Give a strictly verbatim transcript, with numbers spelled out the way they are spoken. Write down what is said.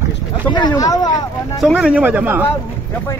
Songeni nyuma. Songeni nyuma jamaa.